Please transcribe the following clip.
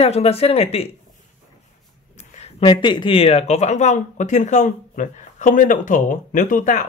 Theo chúng ta xét ngày Tỵ. Ngày Tỵ thì có vãng vong, có thiên không, không nên động thổ, nếu tu tạo.